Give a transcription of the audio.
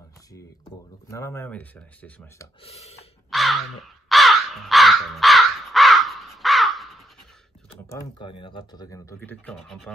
4、5、6、7枚目でしたね。失礼しました。7枚目。ちょっとバンカーになかった時のドキドキ感は半端。